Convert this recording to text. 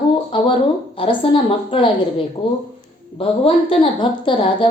ಅವರು ಅರಸನ ಮಕ್ಕಳಾಗಿರಬೇಕು. ಭಗವಂತನ ಭಕ್ತರಾದ.